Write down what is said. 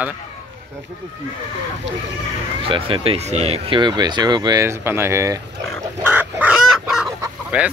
65. 65. Deixa eu ver o preço, pra nós ver.